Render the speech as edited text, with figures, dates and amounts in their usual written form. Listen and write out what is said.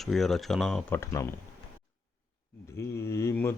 స్వీయ రచనా పఠనం. ధీమ.